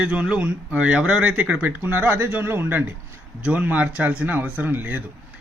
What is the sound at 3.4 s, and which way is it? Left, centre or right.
Speech, right.